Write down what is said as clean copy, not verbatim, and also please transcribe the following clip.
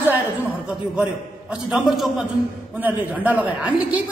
आएर जुन हरकत यो गर्यो, अस्ति डम्बर चोकमा जुन उनीहरूले झन्डा लगाए, हामीले केही।